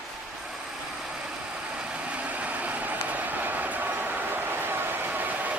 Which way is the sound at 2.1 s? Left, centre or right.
Right.